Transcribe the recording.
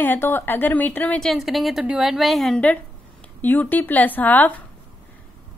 है, तो अगर मीटर में चेंज करेंगे तो divide by 100 ut plus half।